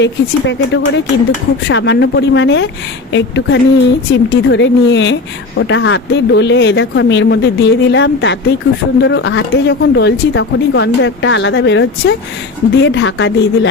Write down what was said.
রেখেছি প্যাকেটও করে, কিন্তু খুব সামান্য পরিমাণে একটুখানি চিমটি ধরে নিয়ে ওটা হাতে ডলে দেখো আমি এর মধ্যে দিয়ে দিলাম। তাতেই খুব সুন্দর, হাতে যখন ডলছি তখনই গন্ধ একটা আলাদা বেরোচ্ছে। দিয়ে ঢাকা দিয়ে দিলাম।